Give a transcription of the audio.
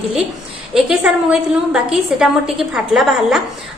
ଥିଲି। ଏକେ ସାର୍ ମଗେଇଥିଲୁ, ବାକି ସେଟା ମୋର୍ ଟିକେ ଫାଟଲା ବାହାରଲା।